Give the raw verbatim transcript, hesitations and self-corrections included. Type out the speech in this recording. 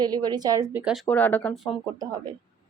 Delivery charge বিকাশ করে order confirm করতে হবে।